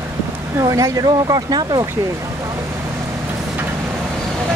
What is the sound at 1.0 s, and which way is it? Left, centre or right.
Speech, right.